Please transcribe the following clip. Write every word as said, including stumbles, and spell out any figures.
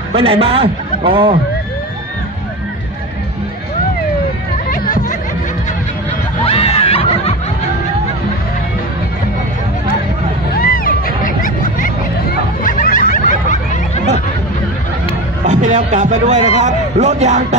ไปไหนมาอ๋อ ไปแล้วกลับมาด้วยนะครับ รถยางแต